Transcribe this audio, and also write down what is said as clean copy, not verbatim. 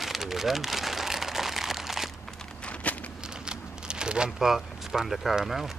Two of them. To 1 part expander caramel.